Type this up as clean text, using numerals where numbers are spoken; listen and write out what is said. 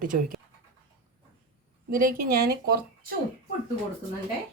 പൊട്ടിച്ചൊഴിക്കാം. ഇതിലേക്ക് ഞാൻ കുറച്ച് ഉപ്പിട്ട് കൊടുക്കുന്നുണ്ട്.